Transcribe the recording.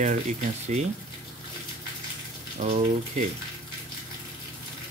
Here you can see. Okay.